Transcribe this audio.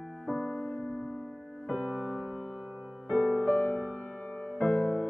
(no speech)